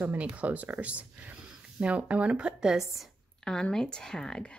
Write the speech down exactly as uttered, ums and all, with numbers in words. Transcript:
So many closers. Now I wanna put this on my tag.